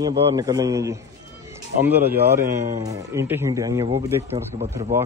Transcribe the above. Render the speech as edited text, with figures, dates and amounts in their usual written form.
बाहर निकल रही हैं जी, हम ज़रा जा रहे हैं, ईंटें शींटें आई हैं वो भी देखते हैं और उसके बाद फिर।